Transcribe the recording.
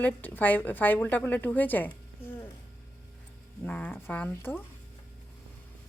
Five, five উল্টা করলে two হয়ে যায়। না, ফান তো।